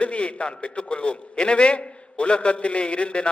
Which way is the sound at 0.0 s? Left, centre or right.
Left.